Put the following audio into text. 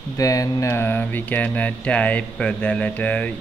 Then we can type the letter.